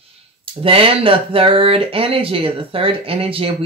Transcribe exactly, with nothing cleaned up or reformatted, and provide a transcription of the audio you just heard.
Then the third energy, the third energy, we